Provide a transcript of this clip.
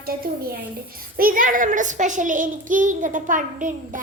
തുണിയായിട്ട്. അപ്പോൾ ഇതാണ് നമ്മുടെ സ്പെഷ്യൽ. എനിക്ക് ഇങ്ങനത്തെ പണ്ട്.